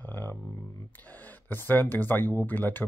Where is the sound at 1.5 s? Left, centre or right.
Left.